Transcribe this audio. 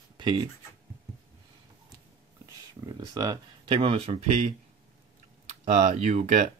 P. Just move this there. Take moments from P. You get